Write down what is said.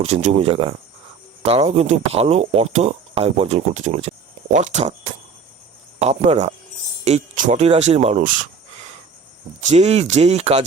করছেন জমি জায়গা, তারাও কিন্তু ভালো অর্থ আয় উপার্জন করতে চলেছে। অর্থাৎ আপনারা এই ছটি রাশির মানুষ যেই যেই কাজ।